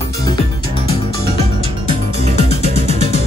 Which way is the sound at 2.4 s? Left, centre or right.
Centre.